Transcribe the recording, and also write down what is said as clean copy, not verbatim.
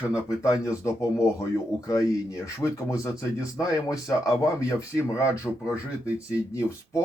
Питання з допомогою Україні. Швидко ми за це дізнаємося, а вам я всім раджу прожити ці дні в спокої.